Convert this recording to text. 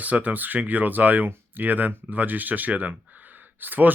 Wersetem z Księgi Rodzaju 1:27. Stworzył